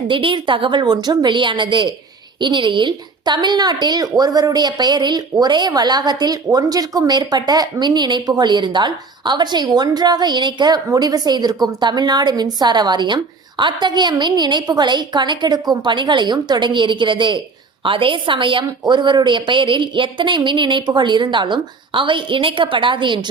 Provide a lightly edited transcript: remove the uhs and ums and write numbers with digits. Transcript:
திடீர் தகவல் ஒன்றும் வெளியானது. இந்நிலையில் தமிழ்நாட்டில் ஒருவருடைய பெயரில் ஒரே வளாகத்தில் ஒன்றிற்கும் மேற்பட்ட மின் இணைப்புகள் இருந்தால் அவற்றை ஒன்றாக இணைக்க முடிவு செய்திருக்கும் தமிழ்நாடு மின்சார வாரியம் அத்தகைய மின் இணைப்புகளை கணக்கெடுக்கும் பணிகளையும் தொடங்கியிருக்கிறது. அதே சமயம் ஒருவருடைய பெயரில் எத்தனை மின் இணைப்புகள் இருந்தாலும் அவை இணைக்கப்படாது என்று.